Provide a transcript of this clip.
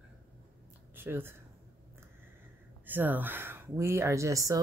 Truth. So we are just so